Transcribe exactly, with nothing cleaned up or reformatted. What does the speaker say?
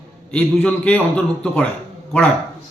এই দুজনকে অন্তর্ভুক্ত করায় করান।